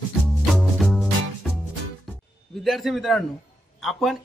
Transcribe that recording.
विद्यार्थी मित्रांनो, आपण